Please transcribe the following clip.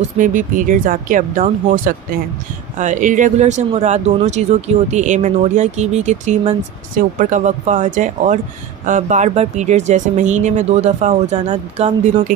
उसमें भी पीरियड्स आपके अप डाउन हो सकते हैं। इरेगुलर से मुराद दोनों चीज़ों की होती है, एमेनोरिया की भी कि 3 मंथ्स से ऊपर का वक्फा आ जाए, और बार बार पीरियड्स जैसे महीने में 2 दफ़ा हो जाना, कम दिनों के।